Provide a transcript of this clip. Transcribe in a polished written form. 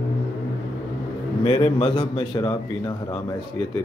मेरे मज़हब में शराब पीना हराम है, इसलिए तेरी।